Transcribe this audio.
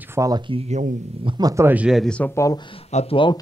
Fala aqui que é uma tragédia em São Paulo atual.